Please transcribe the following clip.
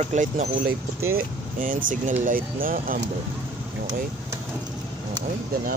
Light na kulay puti and signal light na amber. Okay. Okay, then.